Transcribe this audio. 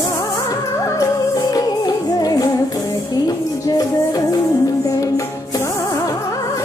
Ganpati जगवंदन.